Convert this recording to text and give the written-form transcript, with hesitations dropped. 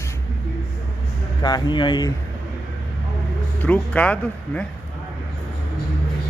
Carrinho aí trucado, né?